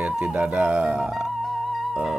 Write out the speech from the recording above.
Tidak ada.